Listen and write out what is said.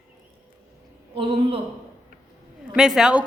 Olumlu. Mesela.